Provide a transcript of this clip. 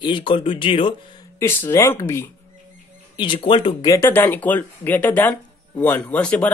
Is equal to 0, its rank B is equal to greater than 1, 1 से बड़ा।